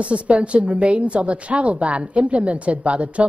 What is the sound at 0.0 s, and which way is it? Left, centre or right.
A woman's voice, right.